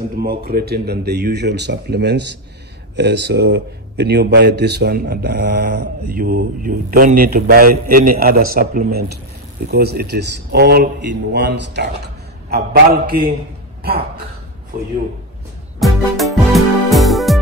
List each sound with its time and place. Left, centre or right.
0.2 s speech: right
15.8 s music: centre